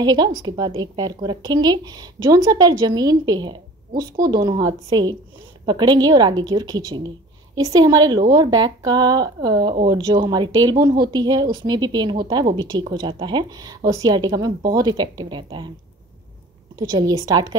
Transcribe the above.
रहेगा। उसके बाद एक पैर को रखेंगे, जोन सा पैर ज़मीन पे है उसको दोनों हाथ से पकड़ेंगे और आगे की ओर खींचेंगे। इससे हमारे लोअर बैक का और जो हमारी टेल बोन होती है उसमें भी पेन होता है वो भी ठीक हो जाता है और सियाटिका में बहुत इफेक्टिव रहता है। तो चलिए स्टार्ट करें।